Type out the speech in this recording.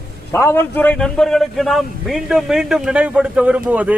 காவல்துறை நண்பர்களுக்கு நாம் மீண்டும் மீண்டும் நினைவுபடுத்த விரும்புவது.